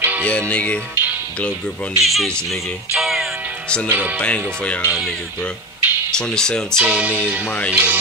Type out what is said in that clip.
Yeah, nigga. Glow grip on this bitch, nigga. It's another banger for y'all niggas, bro. 2017, niggas, my year.